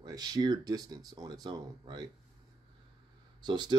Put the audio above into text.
Right? Sheer distance on its own, right? So still.